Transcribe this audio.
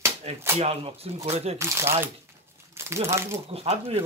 কি আনবক্সিং করেছে, কি টাইট। তুমি হাত হাত।